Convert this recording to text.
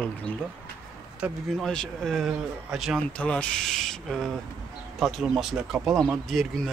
Durumda. Tabi bugün acantalar tatil olmasıyla kapalı ama diğer günler.